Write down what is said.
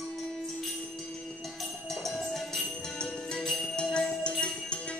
(no speech)